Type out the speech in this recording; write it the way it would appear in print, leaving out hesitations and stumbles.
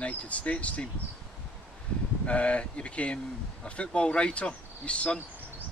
United States team. He became a football writer, his son.